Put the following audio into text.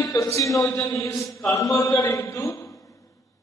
Pepsinogen is converted into